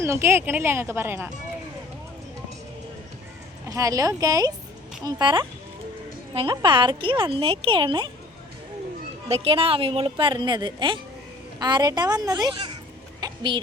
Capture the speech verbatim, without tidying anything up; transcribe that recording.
ഒന്നും കേൾക്കണില്ല ഞങ്ങൾക്ക് പറയണ. ഹലോ ഗൈസ്, പറ. ഞങ്ങൾ പാർക്കിൽ വന്നേക്കാണ്. ഇതൊക്കെയാണ് ആമിമോള് പറഞ്ഞത്. ഏ, ആരേട്ടാ വന്നത്? വീട്.